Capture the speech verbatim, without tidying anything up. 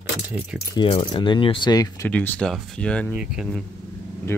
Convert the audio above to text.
And take your key out, and then you're safe to do stuff. Then you can do